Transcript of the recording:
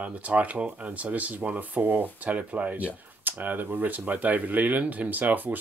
The title, and so this is one of four teleplays that were written by David Leland himself,